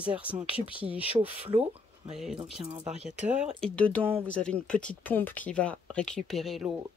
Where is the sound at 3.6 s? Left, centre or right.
Centre.